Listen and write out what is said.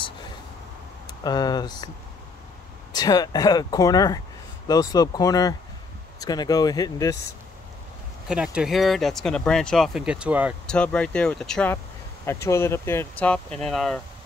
Corner, low slope corner. It's gonna go and hit in this connector here. That's gonna branch off and get to our tub right there with the trap, our toilet up there at the top, and then our